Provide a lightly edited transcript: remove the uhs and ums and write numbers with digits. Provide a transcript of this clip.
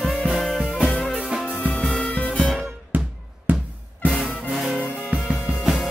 (no speech)